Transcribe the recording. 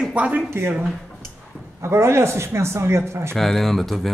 O quadro inteiro, né? Agora olha a suspensão ali atrás. Caramba, tô vendo.